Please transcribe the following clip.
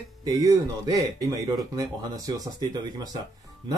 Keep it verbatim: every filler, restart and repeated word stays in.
っていうので、今いろいろとね、お話をさせていただきました。